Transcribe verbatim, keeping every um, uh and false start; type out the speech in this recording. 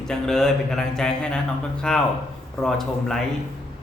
จังเลยเป็นกำลังใจให้นะน้องต้นข้าว รอชมไลฟ์